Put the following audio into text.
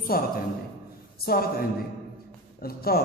صارت عندي؟ صارت عندي القاف.